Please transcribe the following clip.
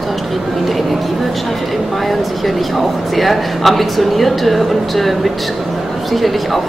Treten mit der Energiewirtschaft in Bayern, sicherlich auch sehr ambitioniert und mit sicherlich auch